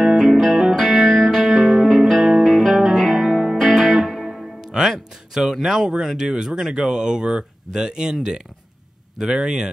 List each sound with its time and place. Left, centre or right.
0.3 s music: centre
5.7 s speech: centre